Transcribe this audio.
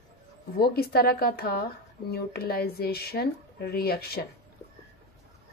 वो किस तरह का था? Neutralisation reaction.